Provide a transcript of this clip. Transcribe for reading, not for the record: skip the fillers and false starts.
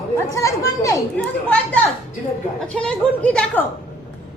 ওর ছেলের গুণ নেই, শুধু বয়স দোষ। ওর ছেলের গুণ কি দেখো।